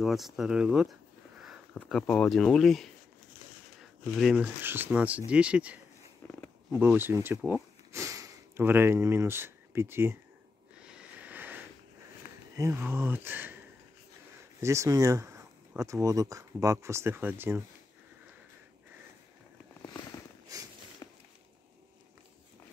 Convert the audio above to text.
22 год. Откопал один улей. Время 16:10. Было сегодня тепло. В районе минус 5. И вот. Здесь у меня отводок Бакфаст F1.